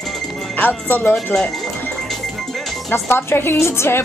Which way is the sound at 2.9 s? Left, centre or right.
Left.